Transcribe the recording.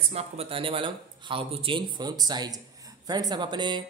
मैं आपको बताने वाला हूँ how to change font size. Friends, आप अपने